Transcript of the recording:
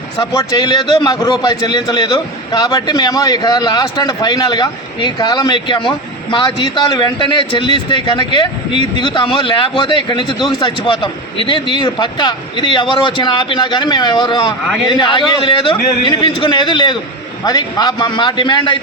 Support చేయలేదు, మాకు రూపాయి చెల్లించలేదు. కాబట్టి మేము ఇక లాస్ట్ అండ్ ఫైనల్గా ఈ కాలం ఎక్కాము. మా జీతాలు వెంటనే చెల్లిస్తే కనుకే ఈ దిగుతాము, లేకపోతే ఇక్కడి నుంచి దూకి చచ్చిపోతాం. ఇది దీని పక్క. ఇది ఎవరు వచ్చినా ఆపినా కానీ మేము ఎవరు ఆగేది లేదు, వినిపించుకునేది లేదు. అది మా డిమాండ్ అయితే.